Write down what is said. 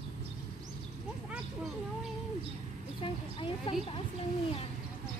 There's actually no one in here. Isang taas lang niya.